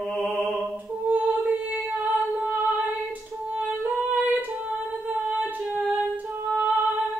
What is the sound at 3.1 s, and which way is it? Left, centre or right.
Female singing, centre.